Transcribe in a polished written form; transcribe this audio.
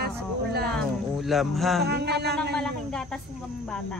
Ulam. Oh, ulam ha. Bilhan mo ng malaking gatas yung bata.